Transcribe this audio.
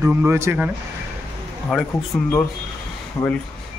Room রয়েছে এখানে, ঘরে খুব সুন্দর ওয়েল।